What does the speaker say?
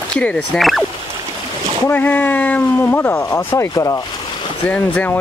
綺麗ですね。この辺もまだ浅いから全然。